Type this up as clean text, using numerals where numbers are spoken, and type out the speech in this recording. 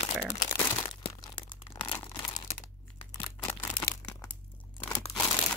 Fair.